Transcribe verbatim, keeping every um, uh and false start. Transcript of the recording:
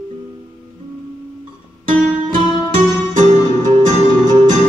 (no speech)